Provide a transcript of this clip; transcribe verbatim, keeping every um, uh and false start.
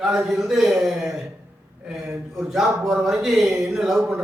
காலேஜிலேருந்து ஒரு ஜாப் போகிற வரைக்கும் இன்னும் லவ் பண்ணுற.